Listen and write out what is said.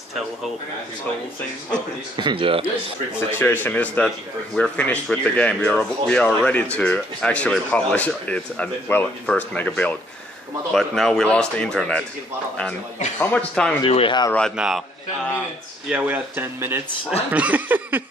Tell this whole thing. Yeah. Situation is that we're finished with the game. We are ready to actually publish it and, well, first make a build. But now we lost the internet. And how much time do we have right now? 10 minutes. Yeah, we have 10 minutes.